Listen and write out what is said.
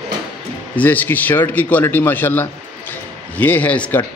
ये इसकी शर्ट की क्वालिटी माशाल्लाह। ये है इसका।